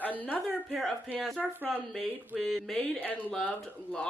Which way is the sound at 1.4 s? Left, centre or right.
Centre.